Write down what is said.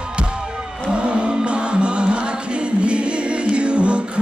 Oh, mama, I can hear you.